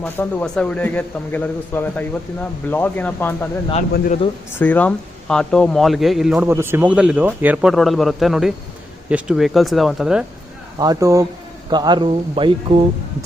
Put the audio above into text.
ಮತ್ತೊಂದು ಹೊಸ ವಿಡಿಯೋಗೆ ತಮಗೆಲ್ಲರಿಗೂ ಸ್ವಾಗತ. ಇವತ್ತಿನ ಬ್ಲಾಗ್ ಏನಪ್ಪಾ ಅಂತಂದರೆ, ನಾನು ಬಂದಿರೋದು ಶ್ರೀರಾಮ್ ಆಟೋ ಮಾಲ್ಗೆ. ಇಲ್ಲಿ ನೋಡ್ಬೋದು, ಶಿವಮೊಗ್ಗದಲ್ಲಿದು ಏರ್ಪೋರ್ಟ್ ರೋಡಲ್ಲಿ ಬರುತ್ತೆ. ನೋಡಿ, ಎಷ್ಟು ವೆಹಿಕಲ್ಸ್ ಇದಾವೆ ಅಂತಂದರೆ auto, car, bike.